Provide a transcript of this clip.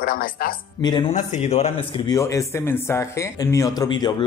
Programa estás? Miren, una seguidora me escribió este mensaje en mi otro videoblog.